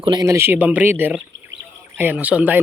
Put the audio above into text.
Ko na inalis yung ibang breeder. Ayan, so ang dahil.